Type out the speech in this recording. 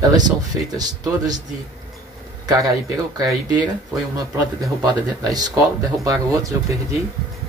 Elas são feitas todas de caraibeira ou caraibeira. Foi uma planta derrubada dentro da escola, derrubaram outras, eu perdi.